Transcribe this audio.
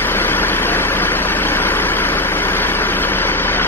(no speech)